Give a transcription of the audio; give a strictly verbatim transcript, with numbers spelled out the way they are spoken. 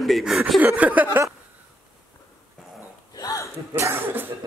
Big mooch.